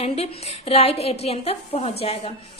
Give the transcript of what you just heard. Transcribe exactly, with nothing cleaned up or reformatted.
And right atrium तक पहुंच जाएगा।